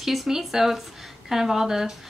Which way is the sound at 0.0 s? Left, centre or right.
Centre.